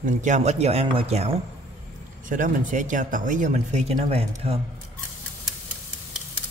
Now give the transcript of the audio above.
Mình cho một ít dầu ăn vào chảo. Sau đó mình sẽ cho tỏi vô mình phi cho nó vàng thơm.